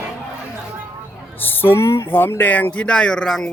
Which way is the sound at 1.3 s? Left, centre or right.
Left.